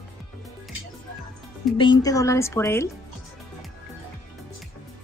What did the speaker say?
20 dólares por él.